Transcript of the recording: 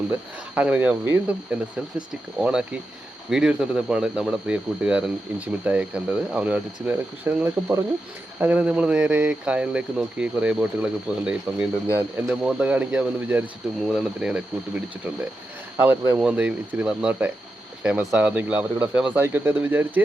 അങ്ങനെ ഞാൻ വീണ്ടും എന്റെ സെൽഫി സ്റ്റിക്ക് ഓണാക്കി വീഡിയോ എടുത്തുകൊണ്ടിരുന്നപ്പോഴാണ് നമ്മുടെ പ്രിയ കൂട്ടുകാരൻ ഇഞ്ചിമിഠായെ കണ്ടത്. അവനുമായിട്ട് ഇച്ചിരി നേരം കുശലങ്ങളൊക്കെ പറഞ്ഞു. അങ്ങനെ നമ്മൾ നേരെ കായലിലേക്ക് നോക്കി കുറേ ബോട്ടുകളൊക്കെ പോകുന്നുണ്ട്. ഇപ്പം വീണ്ടും ഞാൻ എന്റെ മോന്ത കാണിക്കാമെന്ന് വിചാരിച്ചിട്ട് മൂന്നെണ്ണത്തിനെ കൂട്ടുപിടിച്ചിട്ടുണ്ട്. അവരുടെ മോന്തയും ഇച്ചിരി വന്നോട്ടെ, ഫേമസ് ആകുന്നെങ്കിൽ അവർ കൂടെ ഫേമസ് ആയിക്കോട്ടെ എന്ന് വിചാരിച്ച്.